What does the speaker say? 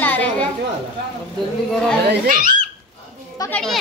ला रहे हैं। अब जल्दी करो। पकड़िए।